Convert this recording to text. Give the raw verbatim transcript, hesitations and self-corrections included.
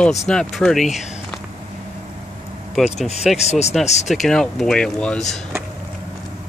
Well, it's not pretty, but it's been fixed so it's not sticking out the way it was.